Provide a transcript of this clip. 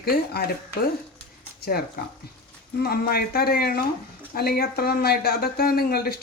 അരപ്പ് ചേർക്കാം. നന്നായിട്ട് അരയണോ അല്ലെങ്കിൽ അത്ര നന്നായിട്ട്, അതൊക്കെ നിങ്ങളുടെ ഇഷ്ടം.